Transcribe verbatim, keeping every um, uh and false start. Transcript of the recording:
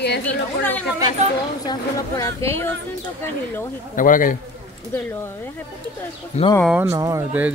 Y eso solo por lo que pasó, o sea, solo por aquello, siento que es ilógico. ¿De cuál aquello? De lo de hace poquito después. No, no, de,